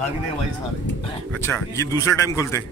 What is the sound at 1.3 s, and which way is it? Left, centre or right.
Speech, centre.